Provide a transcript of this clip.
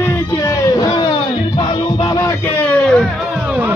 के, कृपालु बाबा के।